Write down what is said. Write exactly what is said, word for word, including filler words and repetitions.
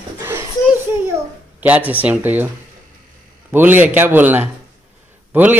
क्या चीज same to you? भूल गए क्या बोलना है? भूल गए।